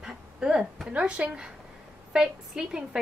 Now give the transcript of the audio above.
The Nourishing Sleeping Face.